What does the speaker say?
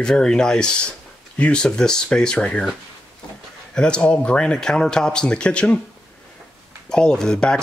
Very nice use of this space right here. And that's all granite countertops in the kitchen. All of the back.